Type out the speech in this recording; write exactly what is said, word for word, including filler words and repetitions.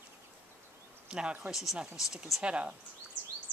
Now, of course, he's not gonna stick his head out.